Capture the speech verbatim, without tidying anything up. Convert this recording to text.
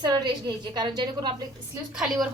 सरळ रेष घ्यायची, कारण जेणेकरून आपले स्लीव्ह खालीवर.